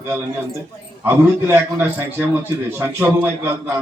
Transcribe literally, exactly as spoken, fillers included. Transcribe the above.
పథకాలన్నీ అంతే. అభివృద్ధి లేకుండా సంక్షేమం వచ్చింది, సంక్షోభం వైపు వెళ్తుంది.